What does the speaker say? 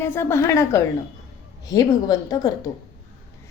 बहाणा करणं हे भगवंत करतो.